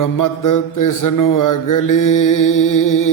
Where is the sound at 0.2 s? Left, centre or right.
Left.